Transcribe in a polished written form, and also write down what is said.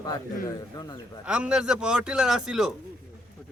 আপনার যে power tiller আসিল।